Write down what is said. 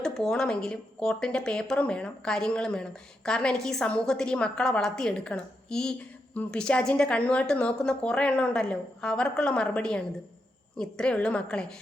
പോകണമെങ്കിലും കോർട്ടിന്റെ പേപ്പറും വേണം, കാര്യങ്ങളും വേണം. കാരണം എനിക്ക് ഈ സമൂഹത്തിൽ ഈ മക്കളെ വളർത്തിയെടുക്കണം. ഈ പിശാചിന്റെ കണ്ണുമായിട്ട് നോക്കുന്ന കുറേ എണ്ണം ഉണ്ടല്ലോ, അവർക്കുള്ള മറുപടിയാണിത്. ഇത്രയേ ഉള്ളൂ മക്കളെ.